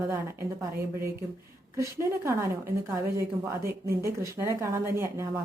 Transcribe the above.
എന്ന് പറയുമ്പോഴേക്കും കൃഷ്ണനെ കാണാനോ എന്ന് കാവ്യ ചോദിക്കുമ്പോൾ അതെ, നിന്റെ കൃഷ്ണനെ കാണാൻ തന്നെയാണ് ഞാൻ.